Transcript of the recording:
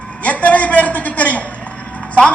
எத்தனை பேருக்கு தெரியும்? சாமி.